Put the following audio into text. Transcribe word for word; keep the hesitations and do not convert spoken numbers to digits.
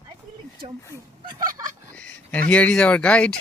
I feel like jumping. And here is our guide.